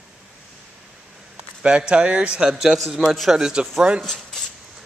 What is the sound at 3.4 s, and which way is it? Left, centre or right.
Speech, centre.